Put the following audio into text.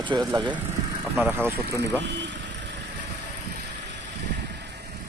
লাগে, আপনারা কাগজপত্র নিবা।